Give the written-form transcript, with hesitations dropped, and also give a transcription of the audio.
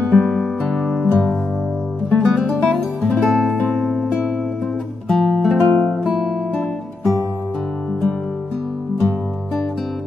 (no speech)